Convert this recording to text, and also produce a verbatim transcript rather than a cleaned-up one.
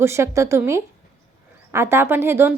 शकता तुम्ही. आता आपण हे दोन.